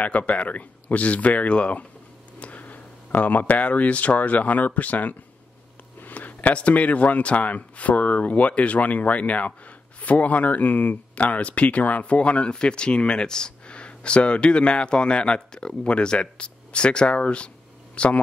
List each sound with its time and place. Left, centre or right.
0.0 s speech: left